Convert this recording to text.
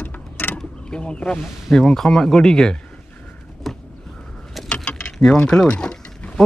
Gewang keram. Gewang keramat gold digger. Gewang kelun. Oh,